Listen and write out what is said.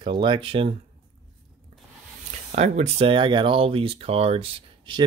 Collection. I would say I got all these cards shipped.